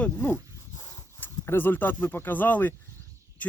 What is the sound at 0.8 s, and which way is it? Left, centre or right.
Horse, left.